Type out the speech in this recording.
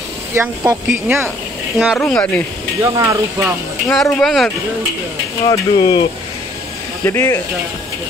Yang kokinya ngaruh nggak nih? Ya ngaruh banget. Ngaruh banget. Iya. Waduh. Jadi